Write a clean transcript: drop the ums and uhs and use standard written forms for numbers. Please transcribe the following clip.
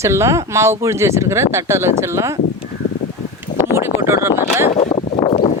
வச்சிடலாம். மாவு புழிஞ்சு வச்சுருக்கிற தட்டை அதில் வச்சிடலாம். மூடி போட்டு விடுற மேலே.